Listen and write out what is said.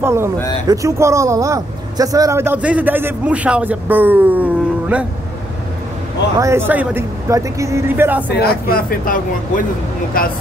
Falando. É. Eu tinha um Corolla lá, se acelerava, dava 210, ele murchava, fazia brrr, né? Ó, mas é isso aí, vai ter que liberar essa moto. Será que vai afetar alguma coisa no caso?